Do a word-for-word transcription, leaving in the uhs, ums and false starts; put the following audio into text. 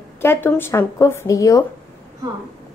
क्या तुम शाम को फ्री हो? हाँ।